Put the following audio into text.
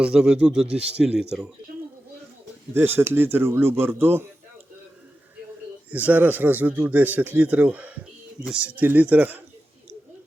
Доведу до 10 літрів. 10 літрів Блю Бордо. І зараз розведу 10 літрів в 10 літрах.